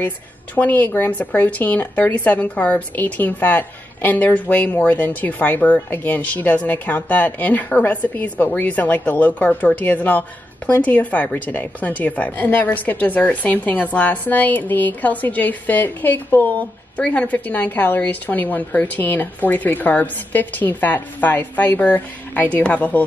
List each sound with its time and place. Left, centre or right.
0.6 s a woman's voice: left